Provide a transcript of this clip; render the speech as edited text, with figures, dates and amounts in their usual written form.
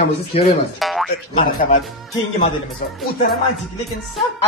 Bo'lsangiz kerak emas. Marhamat. Keyingi modelimiz o'ta romantik, lekin sal.